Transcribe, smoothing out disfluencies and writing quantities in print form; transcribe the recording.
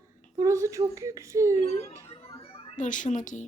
Burası çok yüksek. Dur şunu giyeyim.